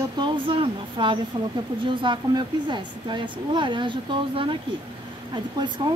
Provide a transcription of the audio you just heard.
Eu tô usando, a Flávia falou que eu podia usar como eu quisesse. Então, o laranja eu tô usando aqui. Aí depois com